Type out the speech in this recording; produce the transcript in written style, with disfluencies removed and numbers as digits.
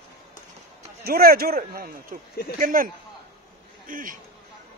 জোরে জোরে, না না চুপ। Second man.